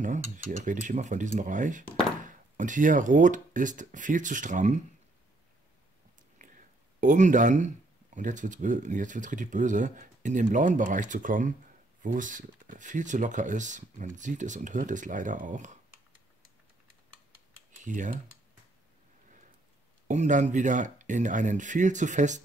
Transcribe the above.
Ne? Hier rede ich immer von diesem Bereich. Und hier rot ist viel zu stramm, um dann, und jetzt wird's richtig böse, in den blauen Bereich zu kommen, wo es viel zu locker ist. Man sieht es und hört es leider auch. Hier. Um dann wieder in einen viel zu festen